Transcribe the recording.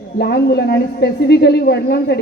लहान मुलांना आणि स्पेसिफिकली वडिलांसाठी.